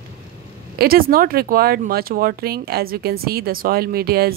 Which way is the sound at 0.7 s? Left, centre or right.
Right.